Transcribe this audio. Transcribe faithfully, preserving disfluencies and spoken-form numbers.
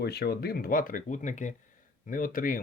Один-два трикутники не отримують.